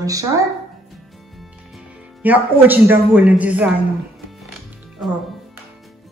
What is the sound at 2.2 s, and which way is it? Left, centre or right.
A man's voice, centre.